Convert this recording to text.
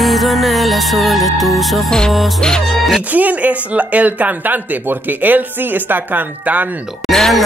En el azul de tus ojos. ¿Y quién es el cantante? Porque él sí está cantando.